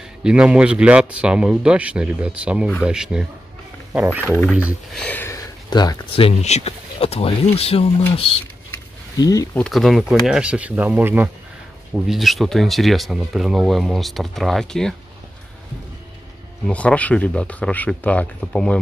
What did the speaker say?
И, на мой взгляд, самый удачный, ребят, самый удачный. Хорошо выглядит. Так, ценничек отвалился у нас. И вот когда наклоняешься, всегда можно увидеть что-то интересное. Например, новые монстр траки. Ну, хороши, ребят, хороши. Так, это, по-моему,